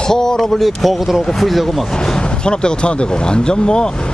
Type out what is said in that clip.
Horribly fog 들어오고 freeze되고 막 turn up되고 turn up되고 완전 뭐.